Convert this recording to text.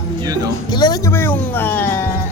You know. Kilala niyo ba yung